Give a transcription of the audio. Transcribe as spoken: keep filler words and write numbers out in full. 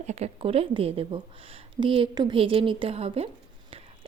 এক এক করে দিয়ে দেব। দিয়ে একটু ভেজে নিতে হবে।